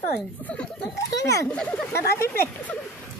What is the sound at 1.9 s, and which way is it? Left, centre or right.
Speech, left.